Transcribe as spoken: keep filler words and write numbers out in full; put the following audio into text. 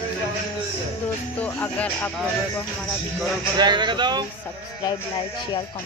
दोस्तों अगर आप लोगों को हमारा वीडियो अच्छा लगे तो please subscribe, like, share, comment.